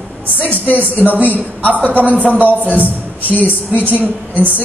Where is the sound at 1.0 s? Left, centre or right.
Left.